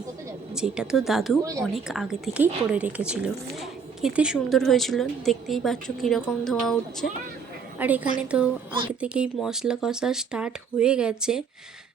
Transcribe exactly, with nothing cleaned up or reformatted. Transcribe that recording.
যেটা তো দাদু অনেক আগে থেকেই করে রেখেছিল। খেতে সুন্দর হয়েছিল, দেখতেই পাচ্ছ কীরকম ধোঁয়া উঠছে। আর এখানে তো আগে থেকেই মশলা কষা স্টার্ট হয়ে গেছে।